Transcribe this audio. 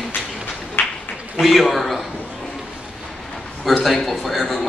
We're thankful for everyone.